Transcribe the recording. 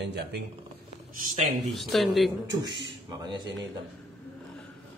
Jumping standing. Standing. Cus. Makanya sini hitam.